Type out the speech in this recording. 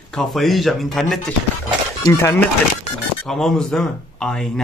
Kafayı yiyeceğim. İnternet de çekmiyor. İnternet de çekmiyor. Tamamız değil mi? Aynen.